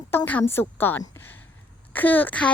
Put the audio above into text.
ต้องทำสุกก่อน คือใคร